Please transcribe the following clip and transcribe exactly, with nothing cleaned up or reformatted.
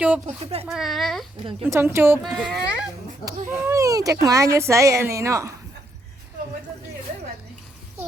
จูบ หมา มันชงจูบ โอ้ยจักหมาอยู่ไสอันนี้เนาะ